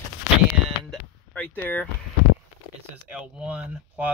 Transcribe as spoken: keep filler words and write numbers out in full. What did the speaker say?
And right there, it says L one plus.